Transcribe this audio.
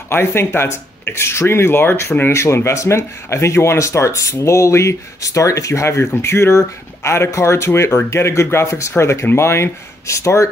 I think that's extremely large for an initial investment. I think you want to start slowly. Start if you have your computer, add a card to it, or get a good graphics card that can mine. Start.